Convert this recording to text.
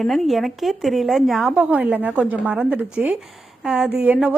என்னன்னு எனக்கே தெரியல, ஞாபகம் இல்லைங்க, கொஞ்சம் மறந்துடுச்சு. அது என்னவோ.